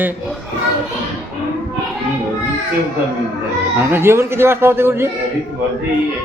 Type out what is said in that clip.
3 वाजून 14 मिनिट झाले. आणि जेवण किती वाजता होते गुरुजी? 2:30 वाजले.